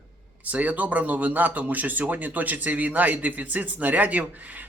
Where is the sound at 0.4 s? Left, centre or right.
Right.